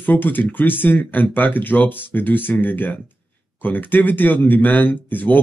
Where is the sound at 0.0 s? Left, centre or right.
Left.